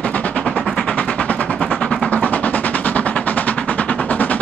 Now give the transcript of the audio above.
(no speech)